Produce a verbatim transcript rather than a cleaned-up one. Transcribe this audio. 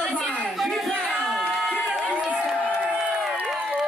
Be proud. Give it up for this guy.